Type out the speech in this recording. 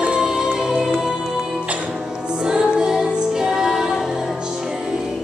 Something's gotta change.